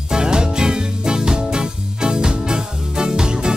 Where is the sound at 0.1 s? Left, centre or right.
Right.